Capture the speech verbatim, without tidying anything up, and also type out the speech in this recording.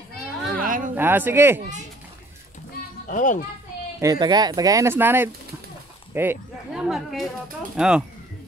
Ah, sige. Awan. Eh, taga tagayan nas nanay. Okay. Salamat kay. Oh.